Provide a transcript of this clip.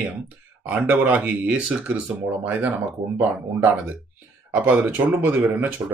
ஆண்டவராகிய இயேசு கிறிஸ்து மூலமாய் தான் நமக்கு உண்டானது. அப்ப அதுல சொல்லும்போது இவர் என்ன சொல்றார்?